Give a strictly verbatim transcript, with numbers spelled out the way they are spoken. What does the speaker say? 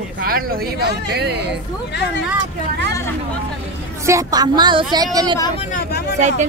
Carlos iba a ustedes. Súper nada, que barato. Se es pasmado, si ahí tiene. Vámonos, vámonos. Si ahí tiene.